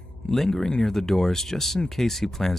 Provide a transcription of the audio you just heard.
Lingering near the doors just in case he plans